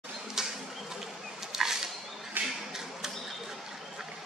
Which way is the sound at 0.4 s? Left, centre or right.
Centre.